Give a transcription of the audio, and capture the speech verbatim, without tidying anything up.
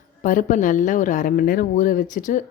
பருப்பை நல்லா ஒரு அரை மணி நேரம் ஊற வச்சுட்டு.